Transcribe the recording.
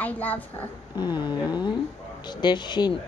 I love her. Does she